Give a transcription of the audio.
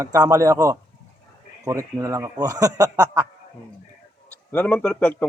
Nagkamali ako. Correct nyo na lang ako. Wala naman perfectong.